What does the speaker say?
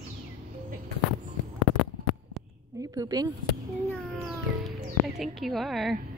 Are you pooping? No. I think you are.